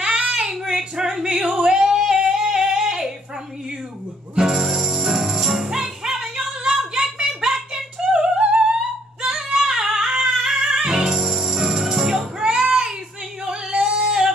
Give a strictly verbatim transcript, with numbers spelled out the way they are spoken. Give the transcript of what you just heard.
Angry turned me away from you. Thank heaven your love yanked me back into the light. Your grace and your love.